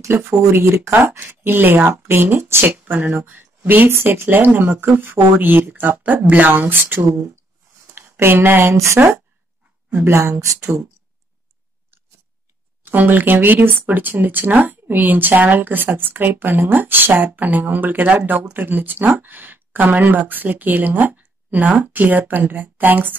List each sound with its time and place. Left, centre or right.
0.5 s speech: right
1.2 s speech: right
2.6 s speech: right
8.7 s speech: right
10.0 s speech: right
12.8 s speech: right